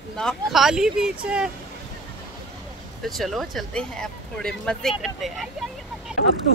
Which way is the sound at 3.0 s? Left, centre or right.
Centre.